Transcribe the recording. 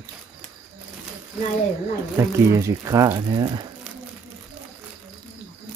Ta kia chỉ khá thế.